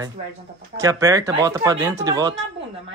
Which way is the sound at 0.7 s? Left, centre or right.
Centre.